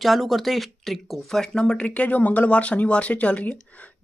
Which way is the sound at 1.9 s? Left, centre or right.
Left.